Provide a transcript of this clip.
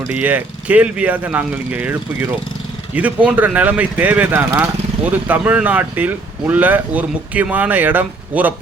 கேள்வியாக நாங்கள் இங்கே எழுப்புகிறோம். இது போன்ற நிலைமை தேவைதானா? ஒரு தமிழ்நாட்டில் உள்ள ஒரு முக்கியமான இடம்.